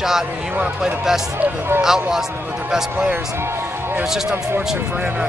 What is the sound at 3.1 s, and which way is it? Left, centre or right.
Music, right.